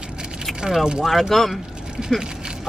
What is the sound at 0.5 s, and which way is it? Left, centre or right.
Speech, centre.